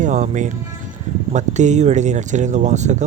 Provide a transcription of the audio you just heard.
ஆமேன். மத்தேயு எழுதிய நற்செய்தியிலிருந்து வாசகம்.